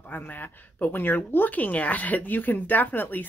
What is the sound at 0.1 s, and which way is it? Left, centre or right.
Speech, left.